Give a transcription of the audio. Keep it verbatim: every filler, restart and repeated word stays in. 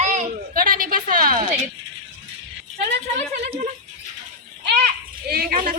कडाने बसा. चला चला चला चला. ए.